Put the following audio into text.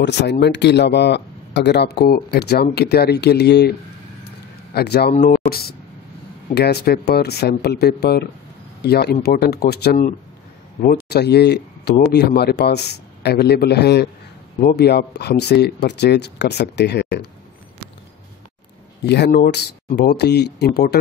और असाइनमेंट के अलावा अगर आपको एग्ज़ाम की तैयारी के लिए exam notes, guess paper, sample paper या इम्पोर्टेंट क्वेश्चन वो चाहिए तो वो भी हमारे पास अवेलेबल हैं, वो भी आप हमसे परचेज कर सकते हैं। यह नोट्स बहुत ही इम्पोर्टेंट।